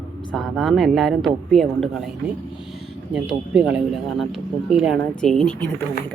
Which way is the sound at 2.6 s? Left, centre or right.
Centre.